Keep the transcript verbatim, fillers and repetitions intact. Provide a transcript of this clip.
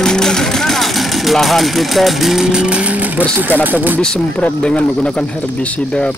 Lahan kita dibersihkan ataupun disemprot dengan menggunakan herbisida.